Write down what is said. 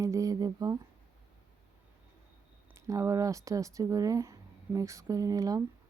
দিয়ে দেব। আবার আস্তে আস্তে করে মিক্স করে নিলাম।